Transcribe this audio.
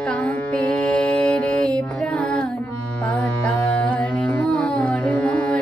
কাঁপে রে প্রাণ পাতার মর্মরে।